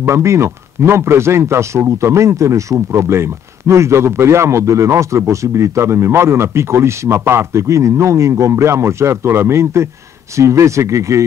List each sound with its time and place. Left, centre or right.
0.0 s speech: right